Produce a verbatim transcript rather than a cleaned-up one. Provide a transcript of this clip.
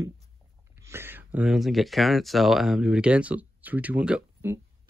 I don't think it counted, so um, do it again. So three, two, one, go.